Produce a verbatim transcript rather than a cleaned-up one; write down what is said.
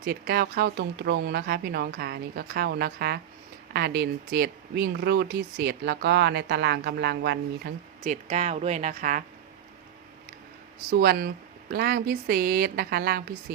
เจ็ดเก้าเข้าตรงๆนะคะ พี่น้องค่ะนี่ก็เข้านะคะ อาเด่นเจ็ดวิ่งรูดที่เจ็ดแล้วก็ในตารางกำลังวันมีทั้งเจ็ดเก้าด้วยนะคะ ส่วนล่างพิเศษนะคะล่างพิเศ